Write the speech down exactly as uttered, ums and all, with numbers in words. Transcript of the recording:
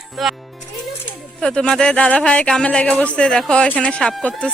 তো তো তোমাদের দাদা ভাই কামে লেগে বসছে, দেখো এখানে সাপ করতেছে।